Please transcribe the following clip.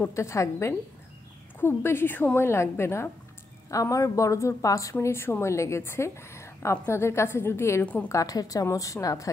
করতে থাকবেন। খুব বেশি সময় লাগবে না, আমার বড়জোর 5 মিনিট সময় লেগেছে। আপনাদের কাছে যদি এরকম কাঠের চামচ না থাকে।